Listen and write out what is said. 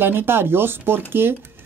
Planetarios porque